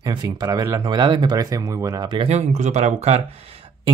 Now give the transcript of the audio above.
En fin, para ver las novedades me parece muy buena aplicación, incluso para buscar en